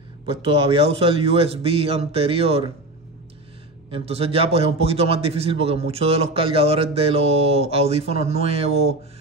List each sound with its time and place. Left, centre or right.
0.5 s a man's voice: right
3.9 s a man's voice: right